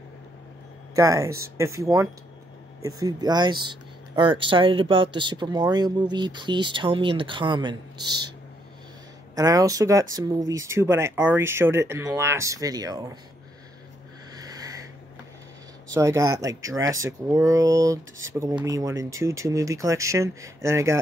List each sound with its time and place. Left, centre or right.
0.9 s speech: centre
9.3 s speech: centre
14.3 s wheeze: centre
15.9 s speech: centre